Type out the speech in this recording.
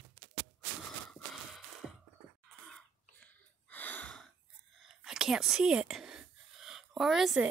I can't see it. Where is it?